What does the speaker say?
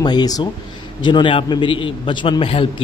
महेश हूँ, जिन्होंने आप में मेरी बचपन में हेल्प की।